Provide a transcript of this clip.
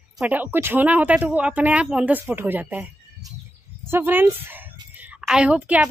But कुछ होना होता है तो वो अपने आप on the spot हो जाता है। So friends, I hope कि आप।